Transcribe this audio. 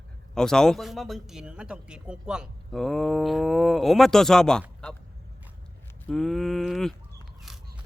เอาเสา เบิ่งมาเบิ่งตีนมันต้องตีนกว้าง โอ้โอ้มาตรวจสอบบ่ ๆครับ อืม